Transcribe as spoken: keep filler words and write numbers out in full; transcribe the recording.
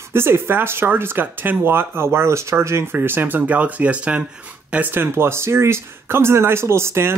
This is a fast charge. It's got ten watt uh, wireless charging for your Samsung Galaxy S ten, S ten Plus series. Comes in a nice little stand.